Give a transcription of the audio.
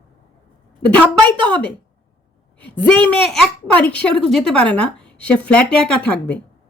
ধাব্বাই তো হবে। যেই মেয়ে এক পা রিক্সায় উঠে যেতে পারে না, সে ফ্ল্যাটে একা থাকবে।